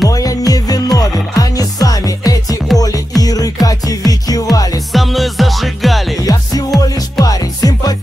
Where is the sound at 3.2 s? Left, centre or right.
Left.